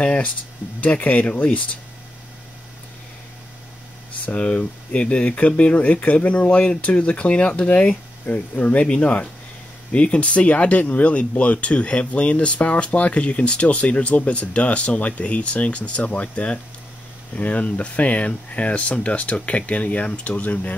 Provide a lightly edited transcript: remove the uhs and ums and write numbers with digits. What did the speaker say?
Past decade at least. So it could have been related to the clean out today, or maybe not. You can see I didn't really blow too heavily in this power supply because you can still see there's little bits of dust on like the heat sinks and stuff like that. And the fan has some dust still kicked in it. Yeah, I'm still zoomed in.